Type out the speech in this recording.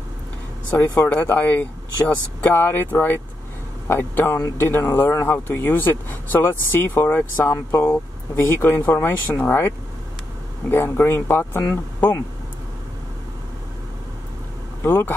Sorry for that, I just got it right. I didn't learn how to use it. So let's see, for example, vehicle information, right? Again, green button, boom. Look.